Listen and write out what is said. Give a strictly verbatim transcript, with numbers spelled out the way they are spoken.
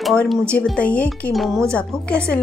और मुझे बताइए कि मोमोज़ आपको कैसे लगे।